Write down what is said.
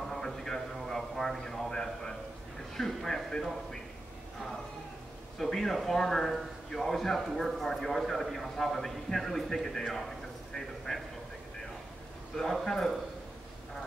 How much you guys know about farming and all that, but it's true, plants, they don't sleep. So being a farmer, you always have to work hard. You always got to be on top of it. You can't really take a day off because, hey, the plants don't take a day off. So I've kind of